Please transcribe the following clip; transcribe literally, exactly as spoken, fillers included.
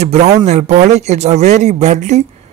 Brown nail polish. It's a very badly.